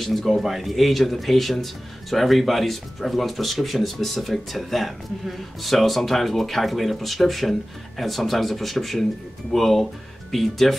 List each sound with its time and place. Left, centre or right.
0.0 s speech: centre